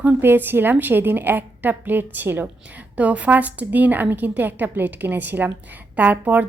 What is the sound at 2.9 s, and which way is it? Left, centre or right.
A woman's voice, right.